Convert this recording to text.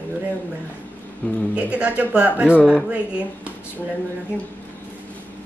Sayurnya, Mbak. Oke, kita coba pas Yo. Iki. Bismillahirrahmanirrahim.